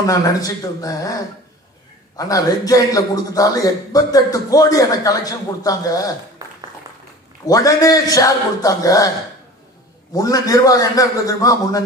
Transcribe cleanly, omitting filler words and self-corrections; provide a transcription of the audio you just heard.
நான் நினைச்சிட்டு இருந்தேன். ஆனா ரெட் ஜெயின்ட்ல கொடுத்தாலும் 88 கோடி எனக்கு கலெக்ஷன் கொடுத்தாங்க. உடனே ஷேர் கொடுத்தாங்க. முன்ன நிர்வாகம் என்ன இருந்தது தெரியுமா? முன்ன.